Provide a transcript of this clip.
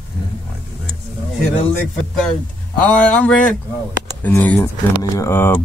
Hit a lick for 30. All right, I'm ready. That nigga.